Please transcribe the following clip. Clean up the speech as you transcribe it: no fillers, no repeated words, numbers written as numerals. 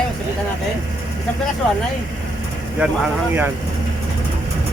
Sabitan natin. Isang piraso, anay. Yan, maanghang yan.